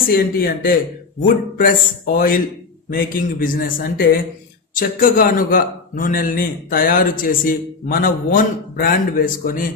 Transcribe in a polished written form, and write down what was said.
ఏంటి అంటే wood press oil making business. అంటే చెక్కగానుగా నూనెల్ని తయారు చేసి మన ఓన్ బ్రాండ్ వేసుకొని.